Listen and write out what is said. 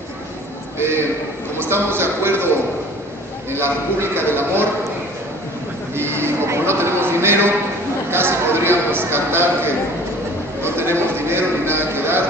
Como estamos de acuerdo en la República del Amor y como no tenemos dinero, casi podríamos cantar que no tenemos dinero ni nada que dar.